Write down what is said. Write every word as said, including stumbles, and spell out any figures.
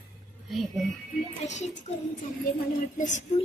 मी अशीच करून चालले, मला वाटलं स्कूल.